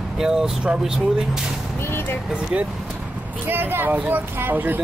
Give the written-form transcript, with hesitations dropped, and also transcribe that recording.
Yellow strawberry smoothie? Me neither. Is it good? Me neither. I got 4 How was your dinner?